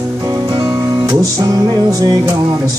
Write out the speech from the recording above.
Put some music on.